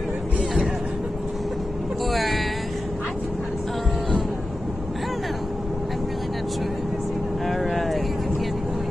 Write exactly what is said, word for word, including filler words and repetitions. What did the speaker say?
Yeah. Or, um, I don't know. I'm really not sure. All right. I think it could be anything.